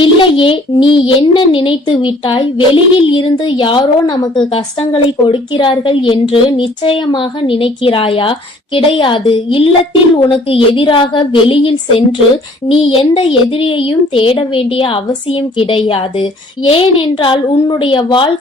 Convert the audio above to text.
இல்லையே, நீ என்ன நினைத்து விட்டாய்? வெளியில் இருந்து யாரோ நமக்கு கஷ்டங்களை கொடுக்கிறார்கள் என்று நிச்சயமாக நினைக்கிறாயா? கிடையாது. இல்லத்தில் உனக்கு எதிராக வெளியில் சென்று நீ எந்த எதிரியையும் தேட வேண்டிய அவசியம் கிடையாது. ஏனென்றால் உன்னுடைய வாழ்க்கை.